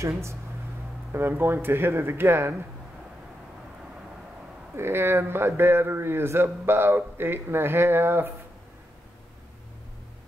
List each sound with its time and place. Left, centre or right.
1.1 s a man's voice: right
4.7 s a man's voice: right